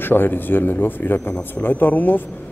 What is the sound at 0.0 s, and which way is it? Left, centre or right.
A man's voice, left.